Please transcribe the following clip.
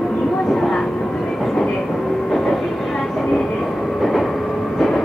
2号車は特別車で、座席は指定です。